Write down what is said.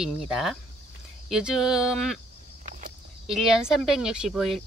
입니다. 요즘 1년 365일.